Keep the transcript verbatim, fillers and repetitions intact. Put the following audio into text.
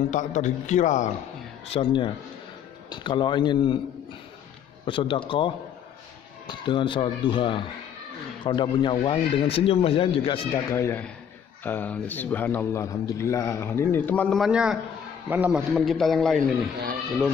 Tak terkira besarnya. Kalau ingin bersedekah dengan sholat duha, kalau tidak punya uang dengan senyum aja juga sedekah ya. Uh, subhanallah, alhamdulillah. Ini teman-temannya mana mas, teman kita yang lain ini belum.